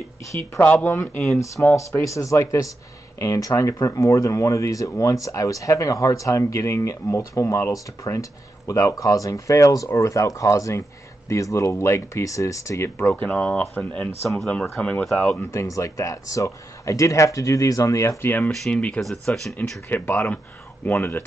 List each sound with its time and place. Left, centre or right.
0.6 s speech: left
1.1 s speech: left
7.7 s speech: left
13.0 s speech: left
15.5 s speech: left
18.2 s speech: left
18.7 s speech: centre
18.9 s speech: centre
19.9 s speech: left